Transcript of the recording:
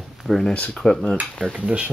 Very nice equipment, air conditioning.